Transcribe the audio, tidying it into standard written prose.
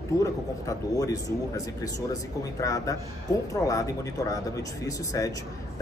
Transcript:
Com computadores, urnas, impressoras e com entrada controlada e monitorada no edifício sede.